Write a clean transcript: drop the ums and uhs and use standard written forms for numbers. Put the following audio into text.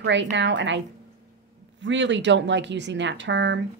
Right now, and I really don't like using that term.